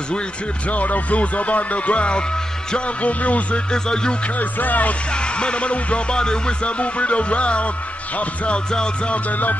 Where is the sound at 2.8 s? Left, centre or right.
Left.